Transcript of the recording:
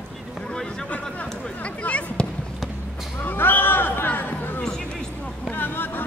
Înțeles?